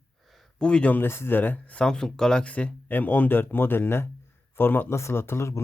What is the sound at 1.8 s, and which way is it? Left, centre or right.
Speech, centre.